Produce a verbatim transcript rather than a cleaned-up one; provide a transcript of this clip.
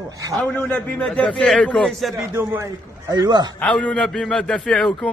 عاونونا بمدافعكم ليس بدموعكم. أيوه. عاونونا بمدافعكم.